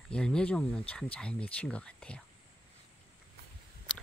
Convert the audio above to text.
열매 종류는 참 잘 맺힌 것 같아요.